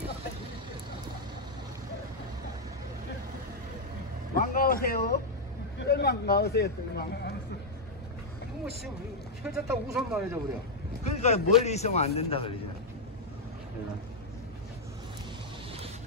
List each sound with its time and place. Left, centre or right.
4.4 s a sound: left
5.8 s speech: left
9.4 s speech: centre
11.1 s a man's voice: left